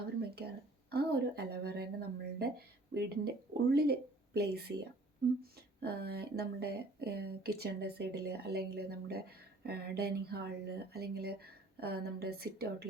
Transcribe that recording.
അവർ മിക്കവാറും ആ ഒരു അലോവേറേനെ നമ്മളുടെ വീടിന്റെ ഉള്ളിൽ പ്ലേസ് ചെയ്യാം. നമ്മുടെ കിച്ചണിന്റെ സൈഡിൽ, അല്ലെങ്കിൽ നമ്മുടെ ഡൈനിങ് ഹാളിൽ, അല്ലെങ്കിൽ നമ്മുടെ സിറ്റ് ഔട്ടിൽ.